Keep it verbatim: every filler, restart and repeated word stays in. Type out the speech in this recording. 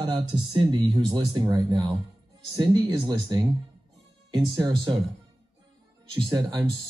Out to Cindy, who's listening right now. Cindy is listening in Sarasota. She said, I'm